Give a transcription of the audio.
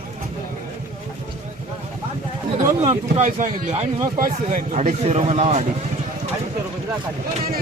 बोल ना, तू काय सांगितलं? आम्ही मग 500 सांगितलं. 250 रुपये लावा, 250.